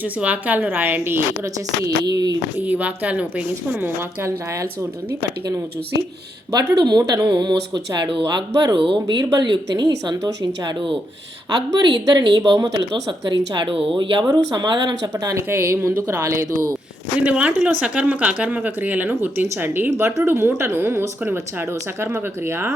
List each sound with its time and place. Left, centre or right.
0.0 s speech: right
1.5 s speech: right
2.6 s speech: right
6.7 s speech: right
11.7 s speech: right
15.1 s speech: right
15.4 s speech: right
17.2 s speech: centre; by 22.7 s right